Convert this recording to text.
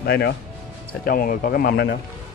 Đây nữa, sẽ cho mọi người coi cái mầm đây nữa.